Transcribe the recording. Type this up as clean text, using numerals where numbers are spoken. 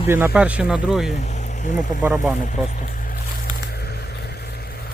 На першій, на другій, йому по барабану просто.